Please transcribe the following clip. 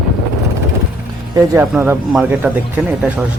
এই যে আপনারা মার্কেটটা দেখছেন, এটা।